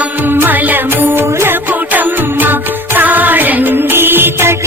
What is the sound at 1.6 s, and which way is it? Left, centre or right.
Music, right.